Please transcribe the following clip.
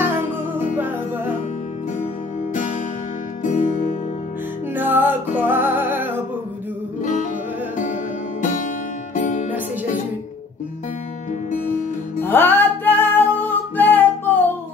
Yangu Baba na kuabudu. Merci Jésus. Hata upepo.